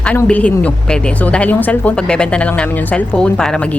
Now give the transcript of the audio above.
Anong bilhin nyo, pwede. So dahil yung cellphone, pagbebenta na lang namin yung cellphone para maging